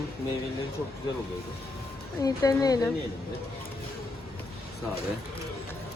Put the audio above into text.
Meyveleri çok güzel oluyordu. İyi, deneyelim. Deneyelim bir. Sade.